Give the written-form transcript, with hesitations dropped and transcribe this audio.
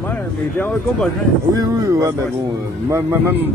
Mé té an rékonpans, hein. Oui, oui, ouais, mé bon, moin mèm,